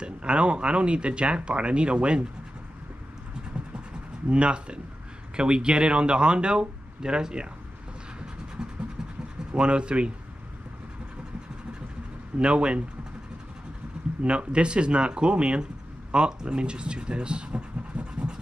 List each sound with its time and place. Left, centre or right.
0.0 s speech: right
4.3 s speech: right
9.5 s speech: right
12.4 s speech: right
14.2 s speech: right